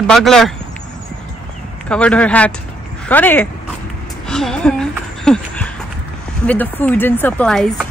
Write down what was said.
Bugler covered her hat. Got it. With the food and supplies.